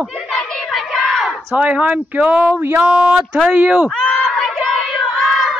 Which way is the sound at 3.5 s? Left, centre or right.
Right.